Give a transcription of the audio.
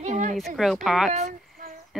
In these grow pots.